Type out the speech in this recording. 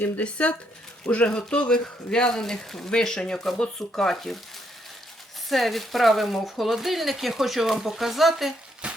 70 уже готових вялених вишеньок або цукатів. Все відправимо в холодильник. Я хочу вам показати.